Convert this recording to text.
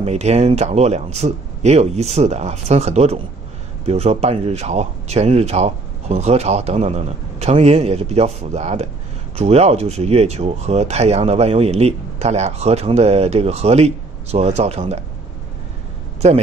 每天涨落两次，也有一次的啊，分很多种，比如说半日潮、全日潮、混合潮等等等等，成因也是比较复杂的，主要就是月球和太阳的万有引力，它俩合成的这个合力所造成的。在每